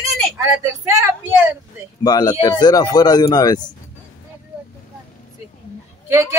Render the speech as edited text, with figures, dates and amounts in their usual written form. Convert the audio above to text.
A la tercera pierde. Va, a la tercera fuera de una vez. Sí. ¿Qué?